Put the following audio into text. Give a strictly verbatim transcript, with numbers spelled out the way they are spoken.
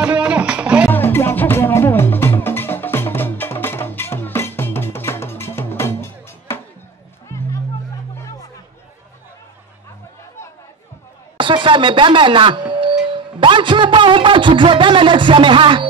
So fɛ me bɛmɛ na bɛntwe bɔ ho bɔ tuduro bɛmɛ na tia me ha.